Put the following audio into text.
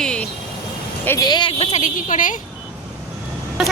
এই যে এক বেচারি কি করে?